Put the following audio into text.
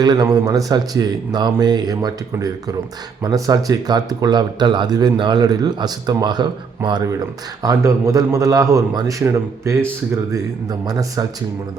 நமது மனசாட்சியை நாமே ஏமாற்றிக் கொண்டிருக்கிறோம். மனசாட்சியை காத்து கொள்ளாவிட்டால் அதுவே நாளடைவில் அசுத்தமாக மாறிவிடும். ஆண்டவர் முதல் முதலாக ஒரு மனுஷனிடம் பேசுகிறது இந்த மனசாட்சியின் மூலம்.